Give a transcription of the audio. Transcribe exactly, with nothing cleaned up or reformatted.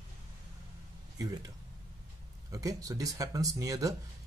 Ureter. Okay, so this happens near the